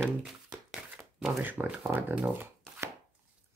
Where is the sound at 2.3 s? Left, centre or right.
Right.